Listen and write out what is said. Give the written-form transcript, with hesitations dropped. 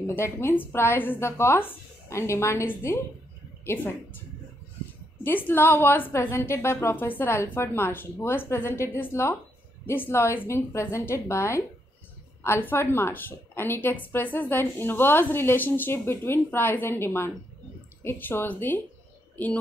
That means price is the cause and demand is the effect. This law was presented by Professor Alfred Marshall. Who has presented this law? This law is being presented by Alfred Marshall, and it expresses the inverse relationship between price and demand. It shows the